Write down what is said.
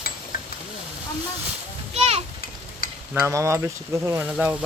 না মামা, বৃষ্টিতে গোসল করে না, যাও।